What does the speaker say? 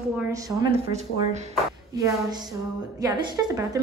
Floor, so I'm in the first floor. Yeah, so yeah, this is just the bathroom.